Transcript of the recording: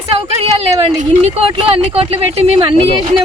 సౌకర్యాలు లేవండి. ఇన్ని కోట్లు అన్ని కోట్లు పెట్టి మేము అన్ని చేసినాం.